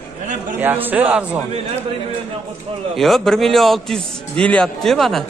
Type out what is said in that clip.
Yaxshi, arzon. 1 milliondan qo'chqorlar. Yo'q, 1 million 600 deyilyapti-yu mana.